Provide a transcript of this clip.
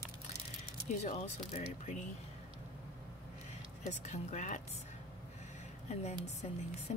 These are also very pretty. It says congrats, and then sending.